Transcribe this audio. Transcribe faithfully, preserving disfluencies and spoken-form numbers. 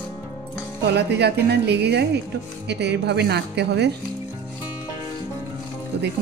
তলাতে যাতে না লেগে যায় একটু এটা এভাবে নাড়তে হবে। তো দেখুন।